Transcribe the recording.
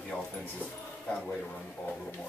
The offense has found a way to run the ball a little more.